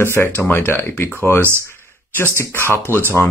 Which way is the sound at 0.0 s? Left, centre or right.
Left.